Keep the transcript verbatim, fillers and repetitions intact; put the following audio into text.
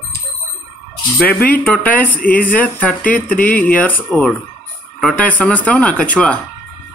Baby tortoise is thirty three years old. Tortoise समझते हो ना, कछुआ।